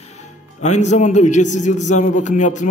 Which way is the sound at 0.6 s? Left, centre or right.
Left.